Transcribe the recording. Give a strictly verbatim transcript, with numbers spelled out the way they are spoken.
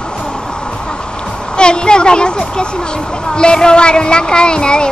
Que, que si no le entregaba. Le robaron la cadena de